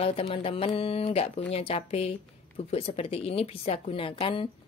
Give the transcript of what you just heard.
Kalau teman-teman nggak punya cabai bubuk seperti ini, bisa gunakan